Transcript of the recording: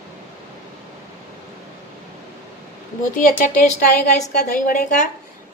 बहुत ही अच्छा टेस्ट आएगा इसका दही वड़े का।